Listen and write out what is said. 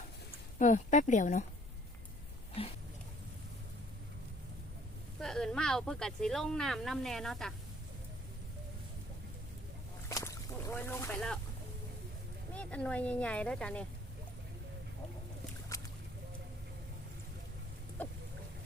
เออ แป๊บเดียวเนาะ เพื่ออื่นมาเอาเพื่อกัดสีลงน้ำน้ำแน่เนาะจ้ะ โอ้ย ลงไปแล้ว มีแต่หน่วยใหญ่ๆ เด้อจ้ะเนี่ย